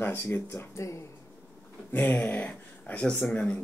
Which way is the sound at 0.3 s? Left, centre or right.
Left.